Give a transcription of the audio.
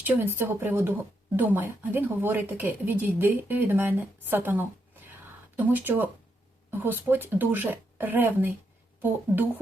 Що він з цього приводу думає? А він говорить таке: "Відійди від мене, сатано". Тому що Господь дуже ревний по духу.